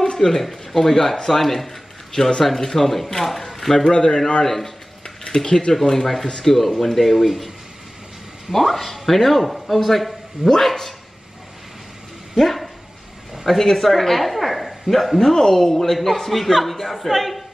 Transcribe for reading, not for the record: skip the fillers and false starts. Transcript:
Homeschooling. Oh my God, Simon. Do you know what Simon just told me? What? My brother in Ireland, the kids are going back to school 1 day a week. What? I know. I was like, what? Yeah. I think it's starting like... Forever. No, no, like next week or the week after. Like,